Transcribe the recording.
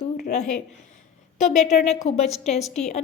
રહે. તો બેટરને ખૂબ જ ટેસ્ટી.